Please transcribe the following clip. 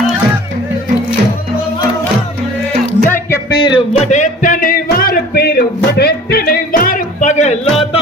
જય કે પીર વઢે તેની વાર, પીર વઢે તેની વાર, પગલો.